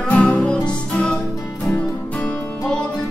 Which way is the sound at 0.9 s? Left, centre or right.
Centre.